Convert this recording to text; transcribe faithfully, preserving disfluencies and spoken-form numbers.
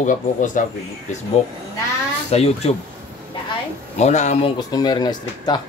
Gapo ko sa Facebook, Na. Sa YouTube. Daay. Mao na among customer nga strikta.